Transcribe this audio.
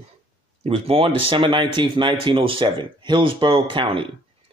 He was born December 19th, 1907, Hillsborough County.